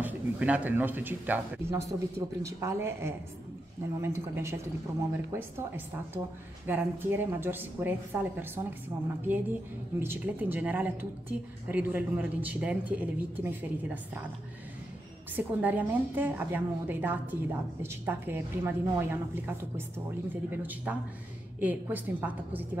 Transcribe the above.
Inquinate le nostre città. Il nostro obiettivo principale è, nel momento in cui abbiamo scelto di promuovere questo, è stato garantire maggior sicurezza alle persone che si muovono a piedi, in bicicletta, in generale a tutti, per ridurre il numero di incidenti e le vittime e i feriti da strada. Secondariamente abbiamo dei dati da città che prima di noi hanno applicato questo limite di velocità e questo impatta positivamente.